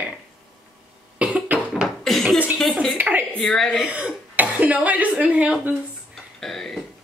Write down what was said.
Jesus Christ. You ready? No, I just inhaled this. Alright.